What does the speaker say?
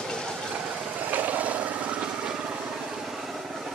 (no speech)